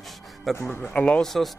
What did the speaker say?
That allows us.